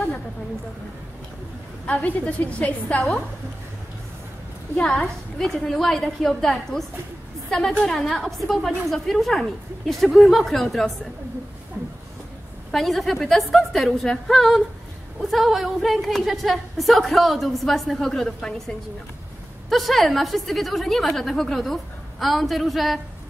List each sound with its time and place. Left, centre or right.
2.0 s a woman's voice: left
4.7 s a woman's voice: centre
7.8 s a woman's voice: centre
12.7 s a woman's voice: centre